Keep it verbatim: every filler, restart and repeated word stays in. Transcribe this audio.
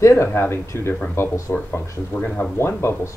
Instead of having two different bubble sort functions, we're gonna have one bubble sort.